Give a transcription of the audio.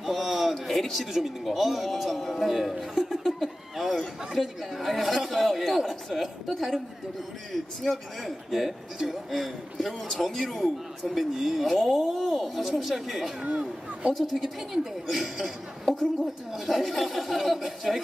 아, 네. 에릭 씨도 좀 있는 것 같아요. 아, 감사합니다. 예. 아, 그러니까요. 아니, 알았어요. 예, 알았어요. 또 다른 분들은. 우리 승엽이는 예. 예, 배우 정일우 선배님. 오, 거침없이 하기. 저 되게 팬인데. 그런 것 같아요. 네. 저.